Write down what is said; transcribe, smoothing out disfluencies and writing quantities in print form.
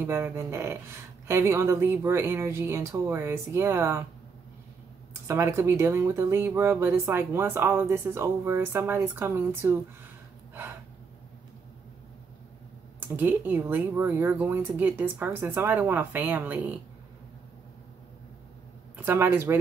Better than that. Heavy on the Libra energy and Taurus. Yeah. Somebody could be dealing with a Libra, but it's like once all of this is over, somebody's coming to get you, Libra. You're going to get this person. Somebody want a family. Somebody's ready.